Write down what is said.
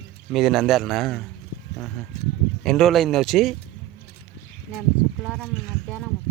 మీది నంద్యాలనా? ఆహా. ఎన్ని రోజులు అయింది వచ్చి? మేము శుక్రవారం మధ్యాహ్నం.